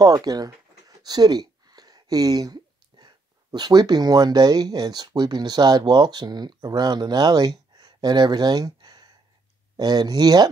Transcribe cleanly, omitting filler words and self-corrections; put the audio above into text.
Park in a city. He was sweeping one day and sweeping the sidewalks and around an alley and everything, and he happened